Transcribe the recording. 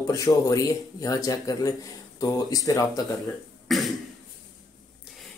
ऊपर शो हो रही है, यहाँ चेक कर लें, तो इस पर राब्ता कर लें।